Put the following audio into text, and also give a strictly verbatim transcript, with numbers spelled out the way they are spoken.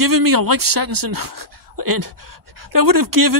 Given me a life sentence and, and that would have given